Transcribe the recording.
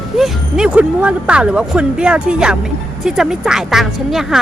นี่คุณมั่วหรือเปล่าหรือว่าคุณเบี้ยวที่อยากไม่ที่จะไม่จ่ายตังค์ฉันเนี่ยฮะ?